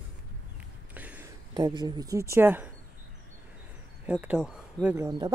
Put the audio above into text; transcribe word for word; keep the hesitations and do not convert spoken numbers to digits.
Także widzicie, jak to wygląda.